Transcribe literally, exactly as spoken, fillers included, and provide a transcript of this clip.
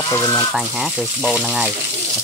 គឺវាមានបញ្ហាគឺស្បូនហ្នឹងហើយ។